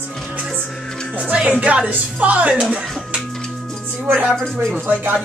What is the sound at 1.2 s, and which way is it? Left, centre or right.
Speech, right.